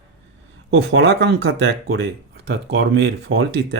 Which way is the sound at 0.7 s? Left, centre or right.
Right.